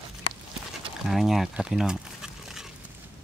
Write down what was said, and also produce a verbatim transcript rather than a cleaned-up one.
หายากครับพี่น้อง